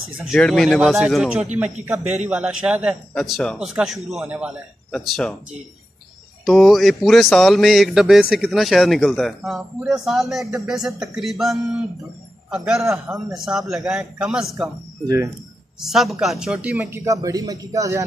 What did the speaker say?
1.5 महीने बाद सीजन। जो छोटी मक्खी का बेरी वाला शहद है, अच्छा, उसका शुरू होने वाला है। अच्छा जी। तो ये पूरे साल में एक डब्बे से कितना शहद निकलता है? हाँ, पूरे साल में एक डब्बे से तकरीबन अगर हम हिसाब लगाएं कम अज़ कम जी सबका, छोटी मक्खी का, बड़ी मक्खी का।